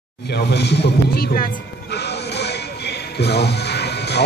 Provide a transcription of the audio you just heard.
Auf ein super Publikum. Genau.